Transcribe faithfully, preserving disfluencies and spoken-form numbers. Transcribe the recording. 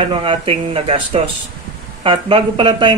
Ang ating nagastos. At bago pala tayo